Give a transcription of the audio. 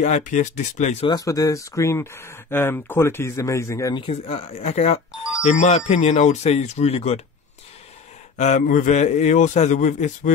IPS display, so that's why the screen quality is amazing, and you can, in my opinion, I would say it's really good. It also has it's with